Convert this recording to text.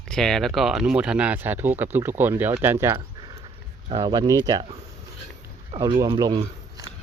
แชร์แล้วก็อนุโมทนาสาธุกับทุกๆคน เดี๋ยวอาจารย์จะ วันนี้จะ เอารวมลง